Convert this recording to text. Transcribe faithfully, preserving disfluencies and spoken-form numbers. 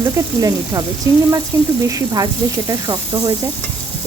তুলে নিতে হবে। চিংড়ি মাছ কিন্তু বেশি ভাজলে সেটা শক্ত হয়ে যায়।